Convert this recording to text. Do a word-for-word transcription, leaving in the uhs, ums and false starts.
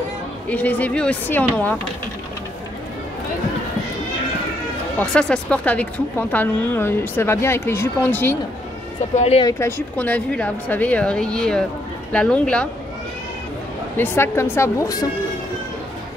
Et je les ai vus aussi en noir. Alors ça, ça se porte avec tout, pantalon, euh, ça va bien avec les jupes en jean. Ça peut aller avec la jupe qu'on a vue là, vous savez, euh, rayée, euh, la longue là. Les sacs comme ça, bourse.